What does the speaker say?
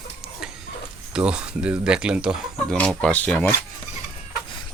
তো দেখলেন তো দোনো পাশে আমার।